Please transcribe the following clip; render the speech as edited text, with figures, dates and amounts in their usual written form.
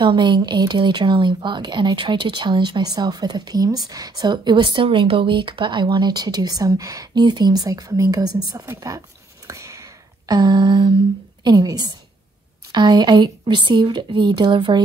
Filming a daily journaling vlog, and I tried to challenge myself with the themes. So it was still Rainbow Week, but I wanted to do some new themes like flamingos and stuff like that. Anyways, I received the delivery.